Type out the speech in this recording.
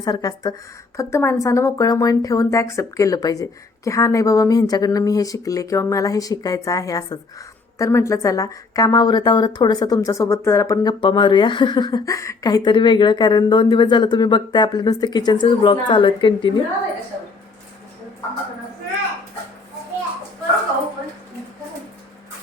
सारखं असतं. फक्त माणसानं मोकळं मन ठेवून ते ॲक्सेप्ट केलं पाहिजे की हा नाही बाबा, मी ह्यांच्याकडनं मी हे शिकले किंवा मला हे शिकायचं आहे असंच. तर म्हटलं चला, काम आवरत आवरत थोडंसं तुमच्यासोबत तर आपण गप्पा मारूया काहीतरी वेगळं, कारण 2 दिवस झालं तुम्ही बघताय आपले नुसते किचनचेच ब्लॉग चालू आहेत कंटिन्यू.